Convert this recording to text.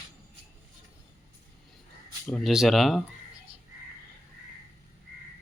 చూసారా?